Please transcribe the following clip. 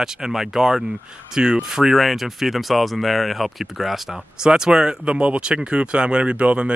And my garden to free range and feed themselves in there and help keep the grass down. So that's where the mobile chicken coops that I'm going to be building.